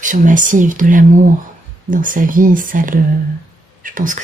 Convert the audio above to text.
Massive de l'amour dans sa vie, je pense que